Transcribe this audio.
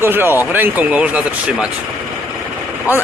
Że o, ręką go można zatrzymać. On